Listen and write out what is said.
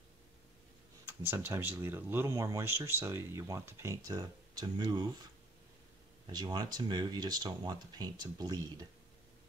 And sometimes you need a little more moisture, so you want the paint to move as you want it to move. You just don't want the paint to bleed.